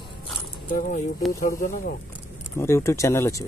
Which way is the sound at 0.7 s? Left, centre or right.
Left.